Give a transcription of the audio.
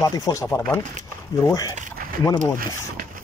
بعطيه فرصة فرضا يروح وأنا بوقف.